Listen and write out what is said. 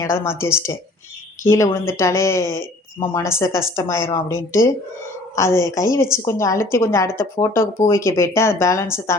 இடம் மாற்றி வச்சிட்டேன். கீழே விழுந்துட்டாலே நம்ம மனசு கஷ்டமாயிரும் அப்படின்ட்டு அது கை வச்சு கொஞ்சம் அழுத்தி கொஞ்சம் அடுத்த ஃபோட்டோவுக்கு பூ வைக்க போயிட்டேன். அது பேலன்ஸு.